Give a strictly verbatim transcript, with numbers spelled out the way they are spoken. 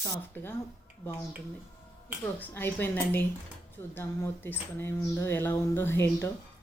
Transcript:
సాఫ్ట్గా బాగుంటుంది. ఇప్పుడు అయిపోయిందండి. చూద్దాం మూత తీసుకునే ముందు ఎలా ఉందో ఏంటో.